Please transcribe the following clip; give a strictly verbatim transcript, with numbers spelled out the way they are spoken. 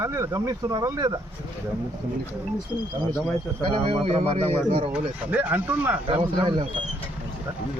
లేదా గమనిస్తున్నారా లేదా? అర్థమైతే సార్, ఆ మాత్రం అర్థం కాదు. లే అంటున్నా. అవసరం వెళ్ళాం సార్.